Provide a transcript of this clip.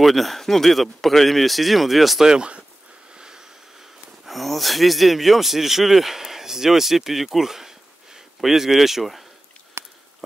Сегодня, ну, две-то, по крайней мере, съедим, а две оставим. Вот, весь день бьемся и решили сделать себе перекур, поесть горячего.